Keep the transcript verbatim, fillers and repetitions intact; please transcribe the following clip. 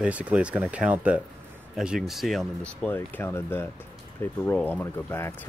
Basically, it's gonna count that, as you can see on the display, it counted that paper roll. I'm gonna go back.